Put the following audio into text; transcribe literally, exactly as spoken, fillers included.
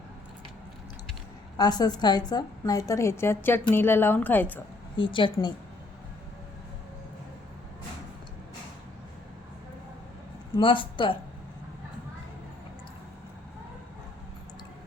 असंच खायचं, नाहीतर ह्याच्यात चटणीला लावून खायचं. ही चटणी मस्त आहे.